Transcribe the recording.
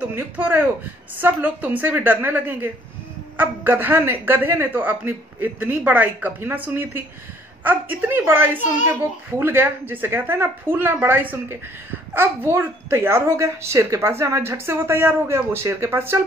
तुम नियुक्त हो रहे हो, सब लोग तुमसे भी डरने लगेंगे। अब गधे ने तो अपनी इतनी बड़ाई कभी ना सुनी थी। अब इतनी बड़ाई सुन के वो फूल गया, जिसे कहते हैं ना फूलना बड़ाई सुन के। अब वो तैयार हो गया शेर के पास जाना, झट से वो तैयार हो गया, वो शेर के पास चल।